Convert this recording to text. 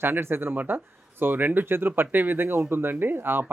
Standard size అనమాట. So రెండు చేతులు పట్టే విధంగా ఉంటుందండి. ఆ.